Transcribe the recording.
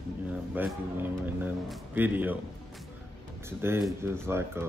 Yeah, back again with another video. Today is just like a